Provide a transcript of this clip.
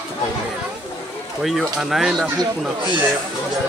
Kipaumbele. Kwa hiyo anaenda huku na kule.